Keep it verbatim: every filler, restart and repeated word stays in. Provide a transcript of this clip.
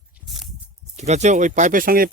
ঠিক আছে, ওই পাইপের সঙ্গে।